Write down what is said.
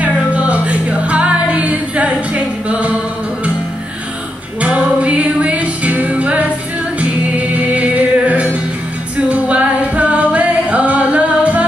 Your heart is unchangeable. Oh, we wish you were still here to wipe away all of